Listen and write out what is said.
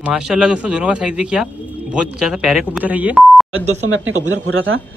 माशाल्लाह दोस्तों दोनों का साइज देखिए आप, बहुत ज़्यादा प्यारे कबूतर है ये। और दोस्तों मैं अपने कबूतर खोल रहा था।